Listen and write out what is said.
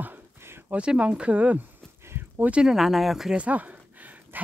어제만큼 오지는 않아요. 그래서.